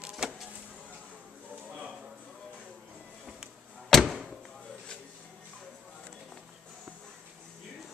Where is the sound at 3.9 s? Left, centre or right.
Centre.